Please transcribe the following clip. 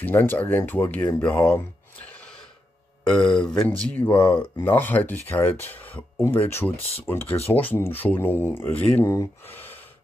Finanzagentur GmbH. Wenn Sie über Nachhaltigkeit, Umweltschutz und Ressourcenschonung reden,